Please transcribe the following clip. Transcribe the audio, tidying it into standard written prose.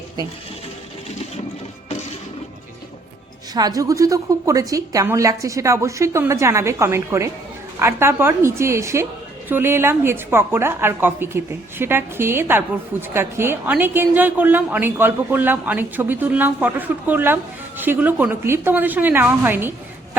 সাজুগুজু তো খুব করেছি, কেমন লাগছে সেটা অবশ্যই তোমরা জানাবে কমেন্ট করে। আর তারপর নিচে এসে চলে এলাম ভেজ পকোড়া আর কফি খেতে। সেটা খেয়ে তারপর ফুচকা খেয়ে অনেক এনজয় করলাম, অনেক গল্প করলাম, অনেক ছবি তুললাম, ফটোশ্যুট করলাম। সেগুলো কোনো ক্লিপ তোমাদের সঙ্গে নেওয়া হয়নি।